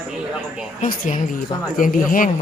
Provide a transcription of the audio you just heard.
เลาเสียงดีบ่ เสียงดีแฮงบ